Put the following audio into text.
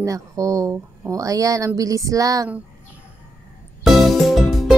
Nako. O, ayan, ang bilis lang.